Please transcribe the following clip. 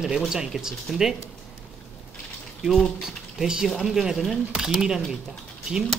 메모장이 있겠지. 근데 요 bash 환경에서는 vim이라는 게 있다. vim.